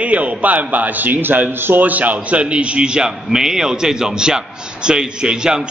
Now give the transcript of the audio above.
有办法形成缩小正立虚像，没有这种像，所以选项。